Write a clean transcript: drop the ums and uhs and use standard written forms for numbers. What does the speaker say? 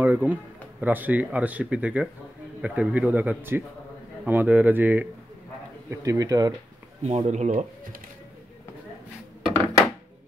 আলাইকুম, রাজশাহী আরএসসিপি থেকে একটা ভিডিও দেখাচ্ছি। আমাদের যে টিভিটার মডেল হলো।